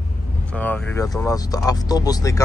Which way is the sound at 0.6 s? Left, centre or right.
Centre.